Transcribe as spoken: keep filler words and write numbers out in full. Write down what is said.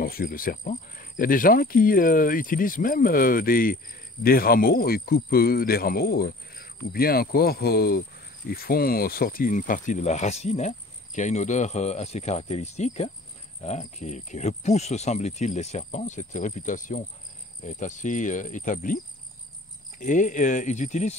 Morsure de serpent. Il y a des gens qui euh, utilisent même euh, des, des rameaux, ils coupent euh, des rameaux, euh, ou bien encore euh, ils font sortir une partie de la racine, hein, qui a une odeur euh, assez caractéristique, hein, qui, qui repousse, semble-t-il, les serpents. Cette réputation est assez euh, établie. Et euh, ils utilisent